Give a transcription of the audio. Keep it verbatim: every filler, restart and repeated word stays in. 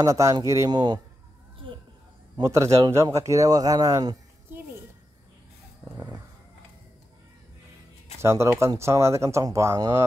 Mana tangan kirimu? Kiri. Muter jarum jam ke kiri atau ke kanan? Kiri. Jangan terlalu kencang, nanti kencang banget.